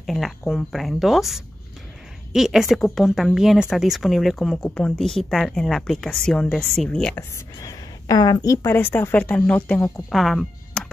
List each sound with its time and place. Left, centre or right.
0.0 s a woman's voice: centre
4.6 s speech: centre
4.9 s a woman's voice: centre
8.1 s a woman's voice: left
8.6 s speech: left
9.1 s speech: left
10.1 s a woman's voice: centre